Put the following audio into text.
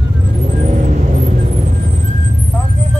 (no speech)